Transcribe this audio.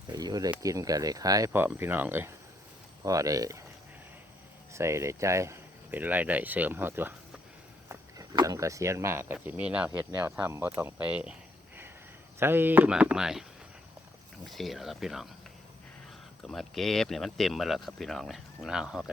ได้อยู่ได้กินก็ได้ขายพร้อมพี่น้องเอ้ย พอได้ ใส่ได้ใจเป็นรายได้เสริมเฮาตัว หลังเกษียณมากก็สิมีแนวเฮ็ดแนวทำบ่ต้องไป ใส่มากมาย จั่งซี้แหละครับพี่น้อง ก็มาเก็บเนี่ยมันเต็มมาแล้วครับพี่น้องเนี่ยมะนาวเฮาก็